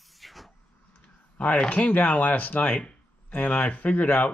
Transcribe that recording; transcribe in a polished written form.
All right, I came down last night and I figured out